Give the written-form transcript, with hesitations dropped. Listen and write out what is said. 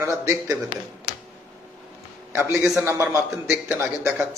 আপনারা দেখতে পেতেন, অ্যাপ্লিকেশন নাম্বার মারতেন, দেখতেন আগে দেখাচ্ছি।